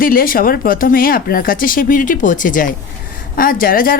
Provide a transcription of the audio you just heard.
দিলে সবার প্রথমে আপনার কাছে সেই ভিডিওটি পৌঁছে যায়। আর যারা যারা